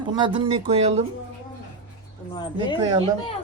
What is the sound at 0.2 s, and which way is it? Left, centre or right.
Speech, centre.